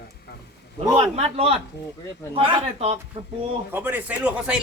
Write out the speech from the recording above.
ลวดมัดลวด ผูกเลยเพิ่น ก็ไม่ได้ตอกตะปู เขาไม่ได้ใส่ลวดเขาใส่